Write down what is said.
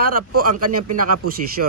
Harap po ang kanyang pinakaposisyon.